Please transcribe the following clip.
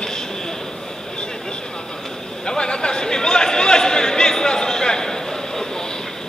Давай, Наташа, бей, вылазь, вылазь, говорю, бей сразу руками.